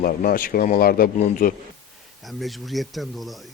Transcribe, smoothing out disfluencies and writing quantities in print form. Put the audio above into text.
Açıklamalarda bulundu. Yani mecburiyetten dolayı.